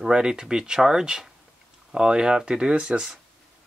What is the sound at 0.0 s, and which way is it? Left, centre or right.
Speech, centre.